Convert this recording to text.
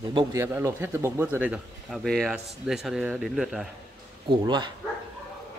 Về bông thì em đã lột hết cái bông bớt ra đây rồi. Về đây sau đây đến lượt là củ loa.